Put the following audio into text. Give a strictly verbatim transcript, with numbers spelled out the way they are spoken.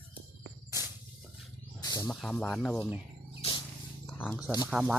สวนมะขามหวานนะผมนี่ ทางสวนมะขามหวาน